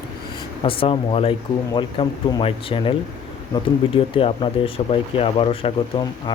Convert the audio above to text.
আসসালামু আলাইকুম, welcome to my channel. নতুন ভিডিওতে আপনাদের সবাইকে আবারও স্বাগতম।